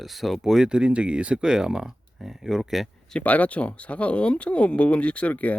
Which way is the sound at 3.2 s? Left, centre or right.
Left.